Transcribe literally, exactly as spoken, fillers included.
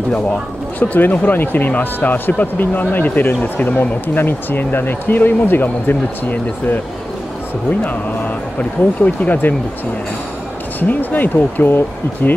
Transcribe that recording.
だわ。一つ上のフロアに来てみました。出発便の案内出てるんですけども、軒並み遅延だね。黄色い文字がもう全部遅延です。すごいなあ。やっぱり東京行きが全部遅延。遅延しない東京行き。